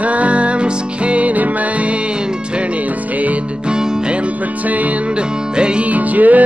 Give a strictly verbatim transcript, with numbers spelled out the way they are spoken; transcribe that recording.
Times can a man turn his head and pretend that he just